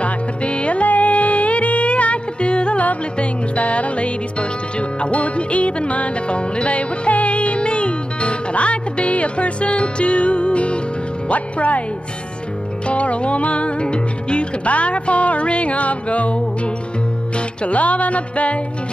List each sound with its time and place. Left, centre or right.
0.0 s music: left
2.8 s music: left
11.2 s speech: left
12.8 s music: left
17.6 s music: left